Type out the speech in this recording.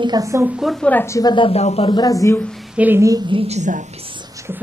Comunicação Corporativa da Dow para o Brasil, Eleni Gritsapis. Acho que eu